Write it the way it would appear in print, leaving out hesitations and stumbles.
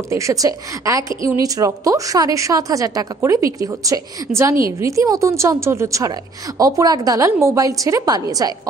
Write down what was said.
করতে এসেছে। এক ইউনিট রক্ত ৭,৫০০ টাকা করে বিক্রি হচ্ছে জানিয়ে রীতিমতন চাঞ্চল্য ছড়ায়। অপর এক দালাল মোবাইল ছেড়ে পালিয়ে যায়।